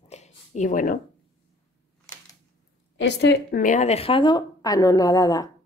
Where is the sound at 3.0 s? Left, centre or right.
Left.